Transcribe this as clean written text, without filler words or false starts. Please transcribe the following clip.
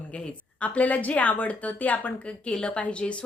घ्यायचं. आपल्याला जे आवडतं ते आपण केलं पाहिजे.